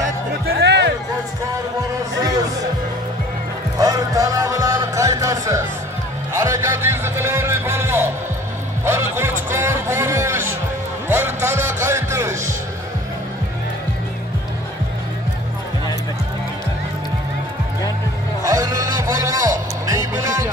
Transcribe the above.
Bir qo'chqor borasiz, bir tana bilan qaytasiz. Harakatingizni qilavering polvon. Bir qo'chqor borish, bir tana qaytish. Xayrullo polvon, Mingbuloq.